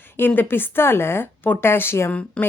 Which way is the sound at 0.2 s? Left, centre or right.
Left.